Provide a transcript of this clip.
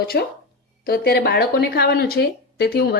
છો. તો અત્યારે બાળકોને ખાવાનું છે, તેથી હું